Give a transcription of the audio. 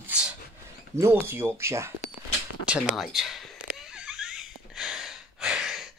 North Yorkshire tonight.